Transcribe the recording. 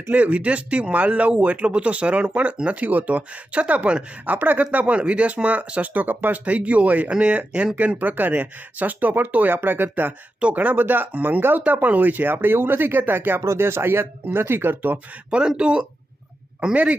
એટલે વિદેશથી માલ લાવવો એટલો બધો સરળ પણ નથી હોતો. છતાં પણ આપણા કરતાં પણ વિદેશમાં સસ્તો કપાસ થઈ ગયો હોય અને એન can પ્રકારે સસ્તો પડતો હોય આપણા કરતાં, તો ઘણા બધા મંગાવતા પણ હોય છે. આપણે એવું નથી કહેતા કે આપણો દેશ આયાત નથી કરતો, પરંતુ અમેરિકા.